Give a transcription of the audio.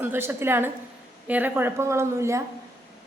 സന്തോഷത്തിലാണ്, വേറെ കുഴപ്പങ്ങളൊന്നുമില്ല.